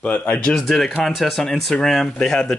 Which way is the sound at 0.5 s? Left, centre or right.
Centre.